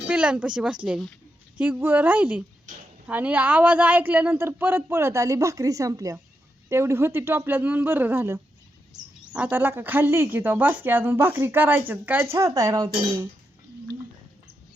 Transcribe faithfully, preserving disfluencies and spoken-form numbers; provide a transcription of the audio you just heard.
पिलांपाशी बसलेली ही गु- राहिली आणि आवाज ऐकल्यानंतर परत पळत आली. भाकरी संपल्या, तेवढी होती टोपल्यात म्हणून बरं झालं. आता लाका खाल्ली की तो बासकी, अजून भाकरी करायच्यात. काय छाताय राव तुम्ही.